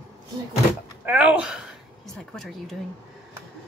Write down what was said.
Like, ow! He's like, what are you doing?